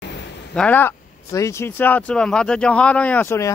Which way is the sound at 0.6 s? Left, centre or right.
Centre.